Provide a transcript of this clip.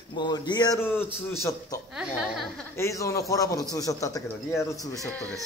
もうリアルツーショット。もう映像のコラボのツーショットあったけど、リアルツーショットです。